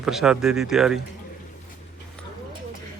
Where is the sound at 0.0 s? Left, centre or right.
Centre.